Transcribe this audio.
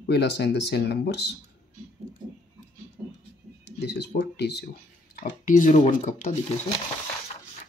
We'll assign the cell numbers. This is for T0. अब T01 कब था, देखिए सर।